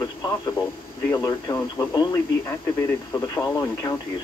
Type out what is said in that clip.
As possible, the alert tones will only be activated for the following counties.